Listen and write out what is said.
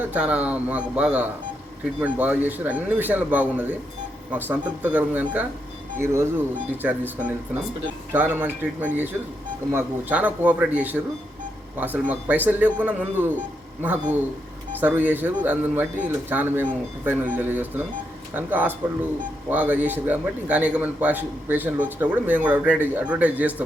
చాలా మాకు బాగా ట్రీట్మెంట్ బాగా చేసారు. అన్ని విషయాల్లో బాగున్నది. మాకు సంతృప్తికరం కనుక ఈరోజు డిశ్చార్జ్ తీసుకొని వెళ్తున్నాం. చాలా మంచి ట్రీట్మెంట్ చేశారు. మాకు చాలా కోఆపరేట్ చేశారు. అసలు మాకు పైసలు లేకున్నా ముందు మాకు సర్వ్ చేశారు. అందుని బట్టి వీళ్ళకి చాలా మేము కృతజ్ఞతలు తెలియజేస్తున్నాం. కనుక హాస్పిటల్ బాగా చేశారు కాబట్టి ఇంకా అనేక మంది పేషెంట్లు వచ్చేటప్పుడు మేము కూడా అడ్వర్టైజ్ చేస్తాం.